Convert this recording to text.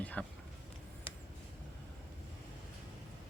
ครับ